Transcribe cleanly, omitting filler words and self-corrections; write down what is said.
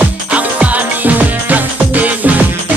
Akufani.